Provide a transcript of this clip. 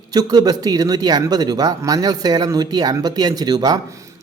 ചുക്ക് ബെസ്റ്റ് 250 രൂപ. മഞ്ഞൾ സേലം 155 രൂപ.